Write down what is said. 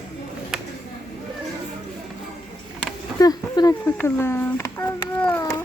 Heh, bırak bakalım.